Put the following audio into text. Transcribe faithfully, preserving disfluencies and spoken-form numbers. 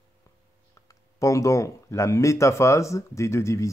Pendant la métaphase des deux divisions.